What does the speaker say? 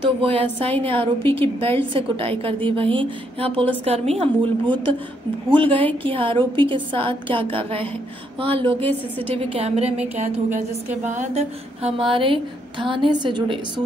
तो वो एसआई ने आरोपी की बेल्ट से कुटाई कर दी। वहीं यहाँ पुलिसकर्मी मूलभूत भूल गए कि आरोपी के साथ क्या कर रहे हैं। वहाँ लोग सीसीटीवी कैमरे में कैद हो गया, जिसके बाद हमारे थाने से जुड़े।